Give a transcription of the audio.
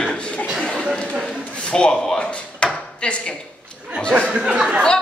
Vorwort. Das geht. Was ist?